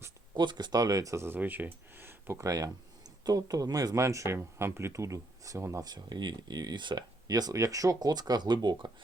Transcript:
Коцки ставляються зазвичай по краям. Тобто ми зменшуємо амплітуду всього-навсього і все. Якщо коцка глибока.